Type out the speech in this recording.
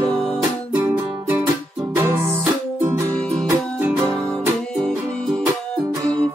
Es un día de alegría y